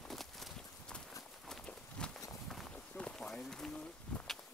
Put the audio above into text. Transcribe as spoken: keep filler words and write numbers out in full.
It's so quiet in here, notice?